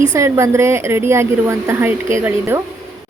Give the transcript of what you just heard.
ಈ ಸೈಡ್ ಬಂದರೆ ರೆಡಿಯಾಗಿರುವಂತಹ ಇಟ್ಟಿಗೆಗಳಿದು.